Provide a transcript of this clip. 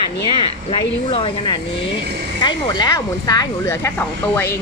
เนี้ยไร้ริ้วรอยขนาดนี้ใกล้หมดแล้วหมุนซ้ายหนูเหลือแค่2ตัวเอง